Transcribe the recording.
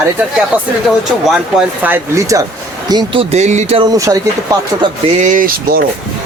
আর এটার ক্যাপাসিটিটা হচ্ছে 1.5 লিটার, কিন্তু 1.5 লিটার অনুসারে কিন্তু পাত্রটা বেশ বড়।